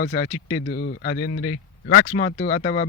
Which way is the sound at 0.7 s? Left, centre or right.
Left.